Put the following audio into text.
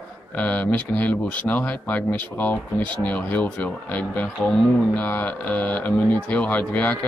Mis ik een heleboel snelheid, maar ik mis vooral conditioneel heel veel. Ik ben gewoon moe na een minuut heel hard werken.